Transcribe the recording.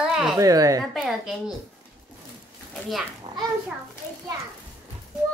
有贝尔哎。那贝尔给你，要不要？还有小飞象。